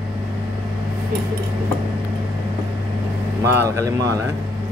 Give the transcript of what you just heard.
মাল খালি মাল। হ্যাঁ।